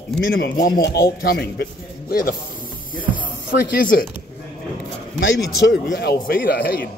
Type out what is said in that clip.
Minimum one more alt coming, but where the frick is it? Maybe two. We got Alvida. How you